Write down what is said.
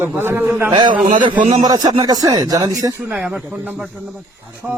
হ্যাঁ, ওনাদের phone number আছে আপনার কাছে জানা দিছে? কিছু নাই, আমার phone number tone number সব।